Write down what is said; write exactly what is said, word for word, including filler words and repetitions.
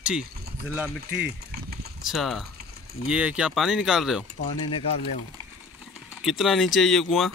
मिठी। जिला मिठी। अच्छा, ये क्या पानी निकाल रहे हो? पानी निकाल रहे हूँ। कितना नीचे ये कुआं?